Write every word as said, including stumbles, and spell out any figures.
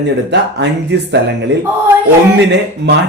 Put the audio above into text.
തിരഞ്ഞെടുത്ത അഞ്ച് സ്ഥലങ്ങളിൽ ഒന്നിനെ.